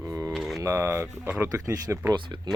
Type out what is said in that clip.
на агротехнічний просвіт.